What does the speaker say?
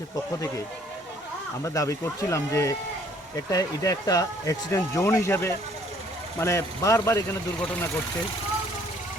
পক্ষ থেকে আমরা দাবি করছিলাম যে এটা একটা অ্যাক্সিডেন্ট জোন হিসাবে, মানে বারবার এখানে দুর্ঘটনা ঘটছে।